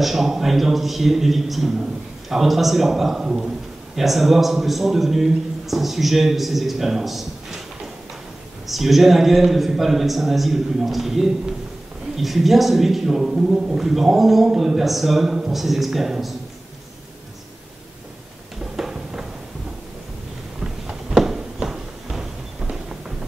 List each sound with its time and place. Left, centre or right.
0.0 s a man's voice: centre
18.8 s music: centre
20.6 s a sound: centre